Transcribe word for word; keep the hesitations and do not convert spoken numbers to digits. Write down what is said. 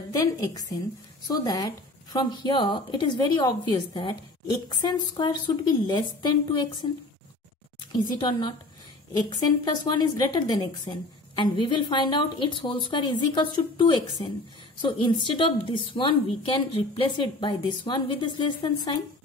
Than xn, so that from here it is very obvious that xn square should be less than two x n. Is it or not? Xn plus one is greater than xn, and we will find out its whole square is equals to two x n. So instead of this one, we can replace it by this one with this less than sign.